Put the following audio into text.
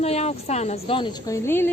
Я Оксана з донечкою Лілі.